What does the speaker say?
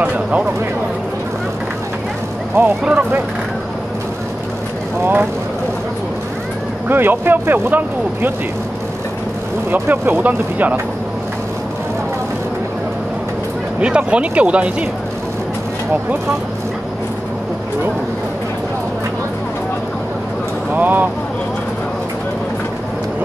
나오라 그래. 어, 그러라 그래. 어. 그 옆에 5단도 비었지? 옆에 5단도 비지 않았어. 일단 권익계 5단이지? 어, 그거 타. 뭐야? 아.